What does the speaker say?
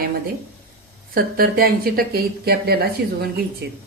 यामध्ये 70 ते 80% इतके आपल्याला शिजवून घ्यायचे.